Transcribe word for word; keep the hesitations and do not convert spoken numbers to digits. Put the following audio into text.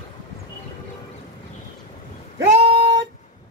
Good.